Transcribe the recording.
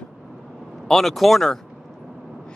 On a corner.